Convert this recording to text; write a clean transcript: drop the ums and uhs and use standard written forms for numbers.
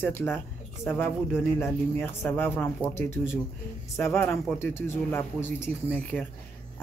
Là, ça va vous donner la lumière, ça va vous remporter toujours. Ça va remporter toujours la positive, mes cœurs.